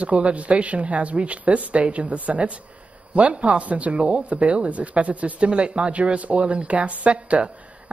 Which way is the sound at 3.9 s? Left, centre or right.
Right.